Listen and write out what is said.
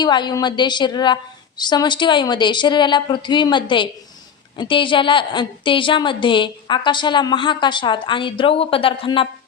वायूमध्ये, शरीराला पृथ्वीमध्ये, तेजाला तेजामध्ये, आकाशाला महाकाशात आणि द्रव पदार्थांना.